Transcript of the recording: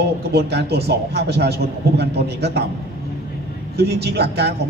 กระบวนการตรวจสอบของภาคประชาชนของผู้ประกันตนเองก็ต่ำ คือจริง ๆ หลักการของ